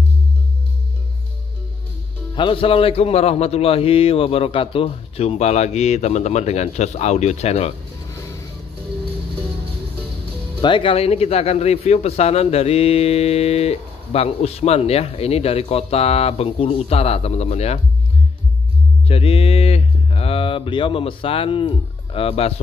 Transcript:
Halo, assalamualaikum warahmatullahi wabarakatuh. Jumpa lagi teman-teman dengan Jos Audio Channel. Baik, kali ini kita akan review pesanan dari Bang Usman ya. Ini dari kota Bengkulu Utara teman-teman ya. Jadi beliau memesan bass.